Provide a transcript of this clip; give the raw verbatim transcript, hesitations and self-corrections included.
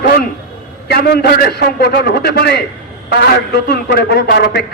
কেমন ধরনের সংগঠন হতে পারে তার নতুন করে বলবার অপেক্ষা।